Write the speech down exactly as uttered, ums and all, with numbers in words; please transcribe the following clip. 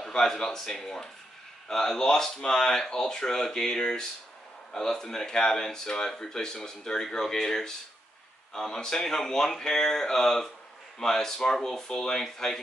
Provides about the same warmth. Uh, I lost my Ultra gaiters. I left them in a cabin, so I've replaced them with some Dirty Girl gaiters. Um, I'm sending home one pair of my Smartwool full-length hiking